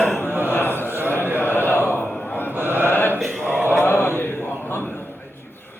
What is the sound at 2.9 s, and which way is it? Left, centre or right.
Mantra, left.